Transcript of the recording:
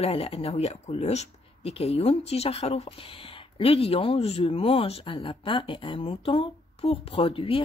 على أنه يأكل العشب لكي ينتج خروف. Le lion, je mange un lapin et un mouton pour produire.